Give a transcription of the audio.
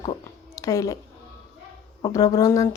ಕೈಲಿ. ಒಬ್ರೊಬ್ರು ಒಂದೊಂದು.